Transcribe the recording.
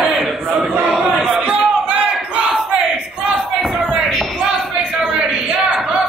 Bro, man, crossface! Crossface already! Crossface already! Yeah, crossface!